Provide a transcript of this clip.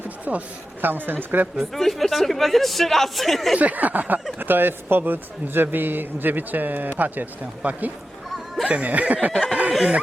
Coś tam ten sklep. Byliśmy tam chyba ze trzy razy. To jest powód, żeby cię patrzeć ten chłopaki. Czy nie? Inne.